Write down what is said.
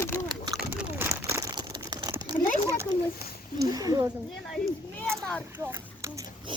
Дай ще комусь. Лена, измена, Артем.